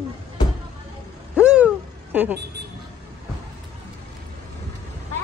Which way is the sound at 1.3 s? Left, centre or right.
Centre.